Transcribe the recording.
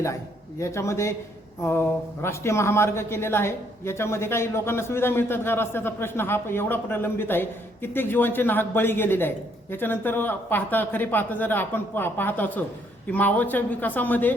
आहे. याच्यामध्ये राष्ट्रीय महामार्ग केलेला आहे. याच्यामध्ये काही लोकांना सुविधा मिळतात का? रस्त्याचा प्रश्न हा एवढा प्रलंबित आहे, कित्येक जीवांचे नाहक बळी गेलेले आहेत. याच्यानंतर खरे पाहता जर आपण पाहत असो की मावळच्या विकासामध्ये.